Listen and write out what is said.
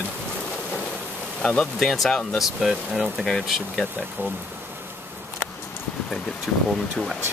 I love to dance out in this, but I don't think I should get that cold. I get too cold and too wet.